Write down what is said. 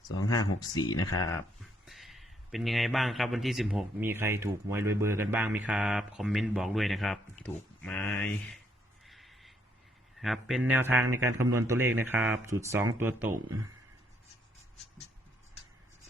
2564 นะครับ เป็นยังไงบ้างครับวันที่ 16 มีใครถูกหวยรวยเบอร์กันบ้างไหมครับ คอมเมนต์บอกด้วยนะครับ ถูกไหม ครับ เป็นแนวทางในการคำนวณตัวเลขนะครับ สูตร 2 ตัวตรง